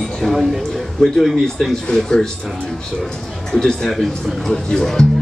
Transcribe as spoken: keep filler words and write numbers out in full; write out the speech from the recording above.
We're doing these things for the first time, so we're just having fun. Hope you are.